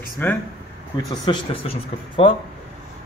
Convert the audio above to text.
Сме, които са същите всъщност като това.